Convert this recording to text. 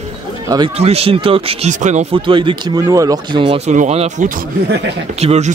Avec tous les Shintok qui se prennent en photo avec des kimonos alors qu'ils en ont absolument rien à foutre, qui veulent juste